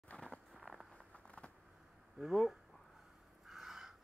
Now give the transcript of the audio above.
C'est bon.